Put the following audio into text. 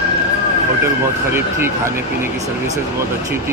Hotel बहुत करीब थी, खाने पीने की सर्विसेज बहुत अच्छी थी।